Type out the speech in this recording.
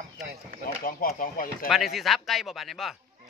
สองพ่อ สองพ่ออยู่ใส่ บัดนี้สิสับไก่บ่บัดนี้บ่